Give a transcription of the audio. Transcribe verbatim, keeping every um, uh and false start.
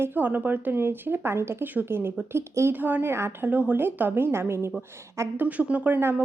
রেখে অনবরত নেড়ে ছেড়ে পানিটাকে শুকিয়ে নেব। ঠিক এই ধরনের আঠালো হলে তবেই নামিয়ে নিব। একদম শুকনো করে নামাবো।